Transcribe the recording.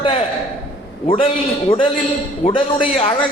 உடலுடைய அழகு.